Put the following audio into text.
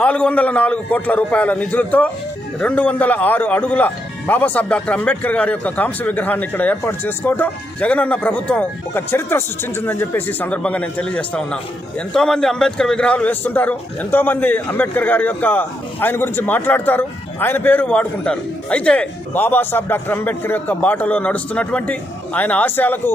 404 కోట్ల రూపాయల నిధులతో 206 అడుగుల బాబాసాహెబ్ డాక్టర్ అంబేద్కర్ గారి యొక్క కాంస్య విగ్రహాన్ని ఇక్కడ ఏర్పాటు చేసుకోవటం జగనన్న ప్రభుత్వం ఒక చరిత్ర సృష్టించిందని చెప్పేసి ఈ సందర్భంగా నేను తెలియజేస్తా ఉన్నా. ఎంతో మంది అంబేద్కర్ విగ్రహాలు వేస్తుంటారు, ఎంతో మంది అంబేద్కర్ గారి యొక్క ఆయన గురించి మాట్లాడతారు, ఆయన పేరు వాడుకుంటారు. అయితే బాబాసాహెబ్ డాక్టర్ అంబేద్కర్ యొక్క బాటలో నడుస్తున్నటువంటి ఆయన ఆశయాలకు